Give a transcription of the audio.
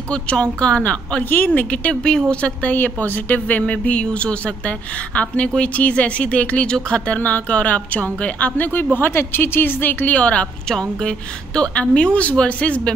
को चौंकाना, और ये नेगेटिव भी हो सकता है, ये पॉजिटिव वे में भी यूज़ हो सकता है। आपने कोई चीज़ ऐसी देख ली जो खतरनाक है और आप चौंक गए, आपने कोई बहुत अच्छी चीज़ देख ली और आप चौंक गए। तो अम्यूज़ वर्सेस।